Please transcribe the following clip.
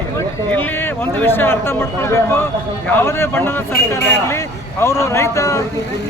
ಇಲ್ಲಿ ಒಂದು ವಿಷಯ ಅರ್ಥ ಮಾಡ್ಕೊಳ್ಬೇಕು, ಯಾವುದೇ ಬಣ್ಣದ ಸರ್ಕಾರ ಇರಲಿ, ಅವರು ರೈತ.